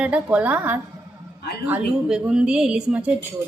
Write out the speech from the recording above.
একটা কলা আর আলু বেগুন দিয়ে ইলিশ মাছের ঝোল।